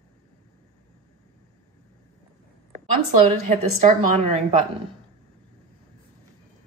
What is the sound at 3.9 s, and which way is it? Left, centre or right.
Speech, right.